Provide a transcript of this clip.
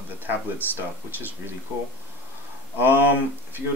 the tablet stuff, which is really cool. If you go